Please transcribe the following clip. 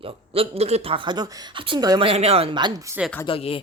이렇게 다 가격 합친 게 얼마냐면 많이 비싸요, 가격이.